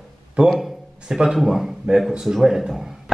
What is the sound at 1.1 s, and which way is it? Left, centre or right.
A man's voice, centre.